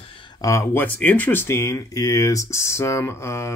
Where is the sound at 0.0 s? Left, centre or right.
Left.